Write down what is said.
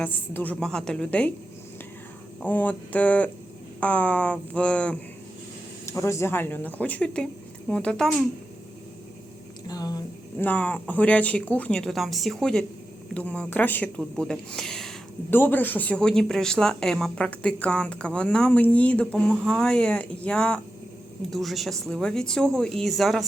Дуже багато людей. От, а в роздягальню не хочу йти. От, а там на горячій кухні, то там всі ходять, думаю, краще тут буде. Добре, що сьогодні прийшла Ема, практикантка. Вона мені допомагає. Я дуже щаслива від цього. І зараз.